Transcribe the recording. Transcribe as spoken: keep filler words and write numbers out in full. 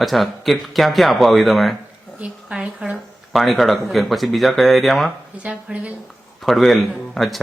અચ્છા, કે ક્યાં ક્યાં આપો આવી તમે? એક પાણી ખડક. પાણી ખડક, ઓકે. પછી બીજા કયા એરિયામાં? બીજા ફળવેલ. ફડવેલ, અચ્છા.